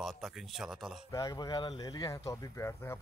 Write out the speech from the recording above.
रात तक इंशाअल्लाह ताला। बैग वगैरह ले लिए हैं तो अभी बैठते हैं।